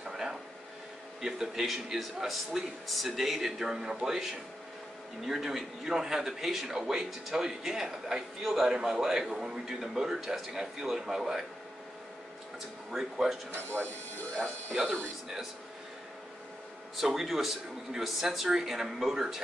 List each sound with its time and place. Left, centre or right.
0.0 s a sound: centre
1.2 s a man's voice: centre
12.9 s a man's voice: centre
13.5 s speech: right
16.9 s speech: centre